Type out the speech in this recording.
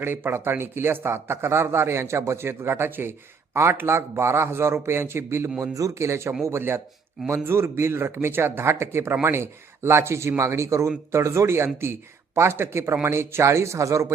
पडताळणी केली असता तक्रारदार यांच्या बचत गटाचे 8,12,000 रुपयांचे बिल मंजूर केल्याच्या मोबदल्यात मंजूर बिल रकमेच्या 10% प्रमाणे लाचेची मागणी करून तडजोडी अंती 5% प्रमाणे 40,000 रुपये.